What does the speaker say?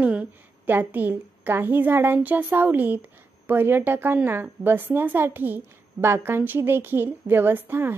आणि त्यातील काही झाडांच्या सावलीत पर्यटकांना बसण्यासाठी बाकांची देखील व्यवस्था आहे.